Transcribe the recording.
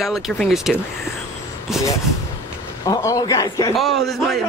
Got to lick your fingers too. Yeah. Oh, oh, guys. Oh, this is my.